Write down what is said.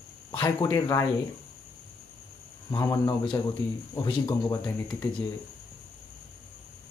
হাইকোর্টের রায়ে মহামান্য বিচারপতি অভিজিৎ গঙ্গোপাধ্যায়ের নেতৃত্বে যে